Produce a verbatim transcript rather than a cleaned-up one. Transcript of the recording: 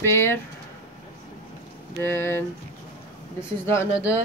Pair. Then this is the another.